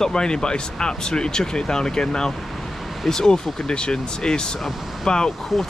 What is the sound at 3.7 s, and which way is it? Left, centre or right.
Speech, left.